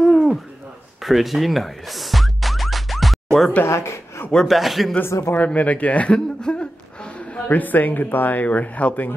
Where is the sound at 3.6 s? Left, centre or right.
Left.